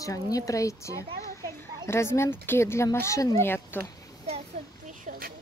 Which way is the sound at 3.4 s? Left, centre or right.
Left.